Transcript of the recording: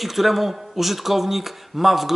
Któremu użytkownik ma wgląd.